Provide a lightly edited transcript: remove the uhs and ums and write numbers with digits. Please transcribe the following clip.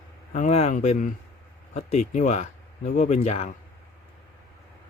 ข้างล่างเป็น พลาสติกนี่หว่านึกว่าเป็นยาง